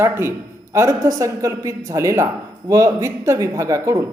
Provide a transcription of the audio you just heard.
साठी अर्थसंकल्पित झालेला व वित्त विभागाकडून.